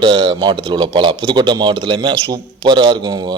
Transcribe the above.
மாவட்டத்தில் உள்ள பலா. புதுக்கோட்டை மாவட்டத்துலையுமே சூப்பராக இருக்கும்.